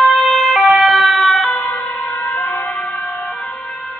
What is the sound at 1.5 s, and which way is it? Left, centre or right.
Emergency vehicle, centre.